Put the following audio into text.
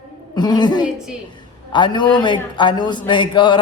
Anu's make over.